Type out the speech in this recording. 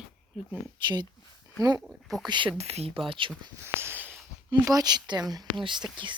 Чи, ну, поки що дві бачу. Ну, бачите, ось такі.